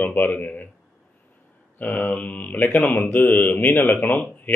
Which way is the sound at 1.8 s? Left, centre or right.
Left.